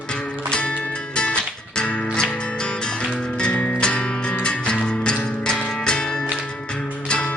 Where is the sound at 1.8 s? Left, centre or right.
Left.